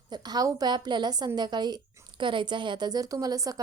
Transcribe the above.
तर हा उपाय आपल्याला संध्याकाळी करायचा आहे. आता जर तुम्हाला सकाळी